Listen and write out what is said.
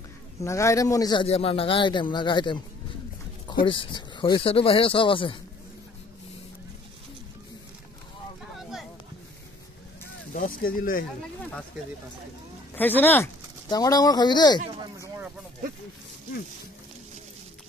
Naga item বনিছে আজি আমাৰ, Naga item, Naga item. খৰিচাটো বাহিৰে চব আছে। 10 কেজি লৈ আহিলো, 5 কেজি, 5 কেজি। খাইছে না? ডাঙৰ ডাঙৰ খাবি দেই।